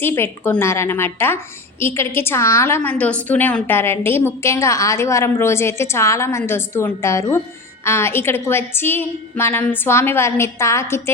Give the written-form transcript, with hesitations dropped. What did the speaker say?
పెట్టుకున్నారనమాట. ఇక్కడికి చాలా మంది వస్తూనే ఉంటారండి. ముఖ్యంగా ఆదివారం రోజైతే చాలా మంది వస్తూ ఉంటారు. ఇక్కడికి వచ్చి మనం స్వామివారిని తాకితే.